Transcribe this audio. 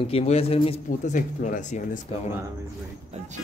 ¿Con quién voy a hacer mis putas exploraciones, cabrón? No mames, güey.